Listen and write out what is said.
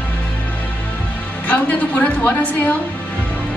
가운데도 볼하트 원하세요?